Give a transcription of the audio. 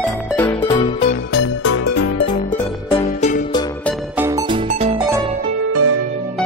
(no speech)